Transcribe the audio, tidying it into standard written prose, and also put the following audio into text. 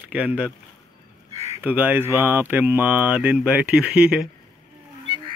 के अंदर। तो गाइस वहाँ पे मादिन बैठी हुई है।